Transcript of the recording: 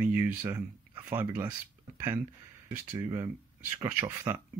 Use a fiberglass pen just to scratch off that.